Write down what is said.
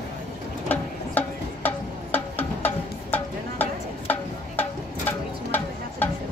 They're not ready. Way too much they have to do.